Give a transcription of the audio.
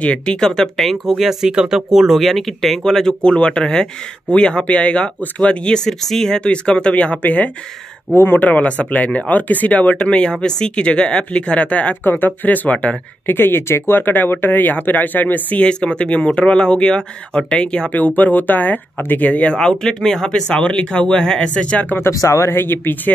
ये टी का मतलब टैंक हो गया, सी का मतलब कोल्ड हो गया, यानी कि टैंक वाला जो कोल्ड वाटर है वो यहाँ पे आएगा। उसके बाद ये सिर्फ सी है तो इसका मतलब यहाँ पे है वो मोटर वाला सप्लाई है। और किसी डाइवर्टर में यहाँ पे सी की जगह एफ लिखा रहता है, एफ का मतलब फ्रेश वाटर, ठीक है। ये जैक्वार का डाइवर्टर है, यहाँ पे राइट साइड में सी है, इसका मतलब ये मोटर वाला हो गया और टैंक यहाँ पे ऊपर होता है। अब देखिए आउटलेट में यहाँ पे सावर लिखा हुआ है, SHR का मतलब सावर है, ये पीछे।